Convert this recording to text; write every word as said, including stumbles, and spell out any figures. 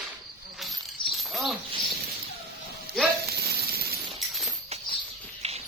เอา เก็บ